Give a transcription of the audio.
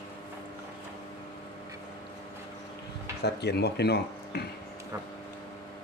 ชัดเจนบ่พี่น้อง ครับ